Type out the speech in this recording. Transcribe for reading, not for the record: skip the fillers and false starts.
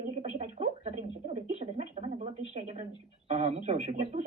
Якщо посчитати в круг за 3 місяці, ну, десь більше, десь менше, то в мене було 1000 євро в місяць. Ага, ну це вообще класно. Я дуже.